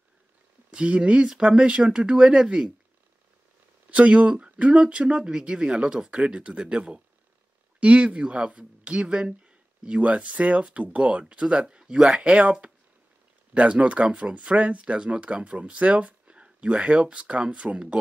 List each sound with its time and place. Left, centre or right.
0.7 s speech: centre
3.9 s speech: right